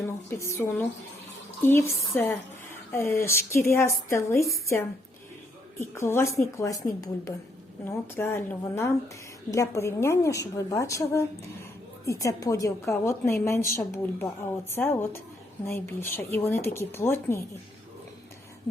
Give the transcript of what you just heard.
Підсуну. І все. Шкірясте листя і класні-класні бульби. Ну, от реально, вона для порівняння, щоб ви бачили, і ця поділка, от найменша бульба, а оце от найбільша. І вони такі плотні.